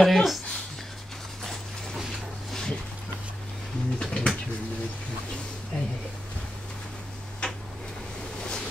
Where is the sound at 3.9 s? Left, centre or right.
Centre.